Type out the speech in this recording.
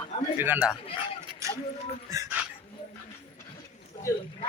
ഇത് കണ്ട.